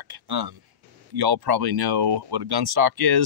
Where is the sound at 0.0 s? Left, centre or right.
Right.